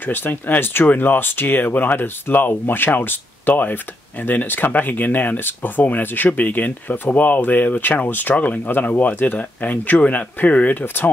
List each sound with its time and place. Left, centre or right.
0.0 s speech: left
8.1 s speech: left